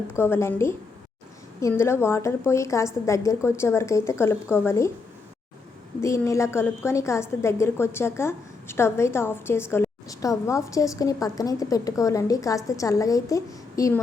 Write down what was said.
కలుపుకోవాలండి. ఇందులో వాటర్ పోయి కాస్త దగ్గరకు వచ్చే వరకు అయితే కలుపుకోవాలి. దీన్ని ఇలా కలుపుకొని కాస్త దగ్గరకు వచ్చాక స్టవ్ అయితే ఆఫ్ చేసుకోవాలి. స్టవ్ ఆఫ్ చేసుకుని పక్కనైతే పెట్టుకోవాలండి. కాస్త చల్లగా అయితే ఈ.